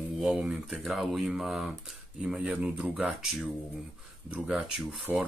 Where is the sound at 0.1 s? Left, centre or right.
Centre.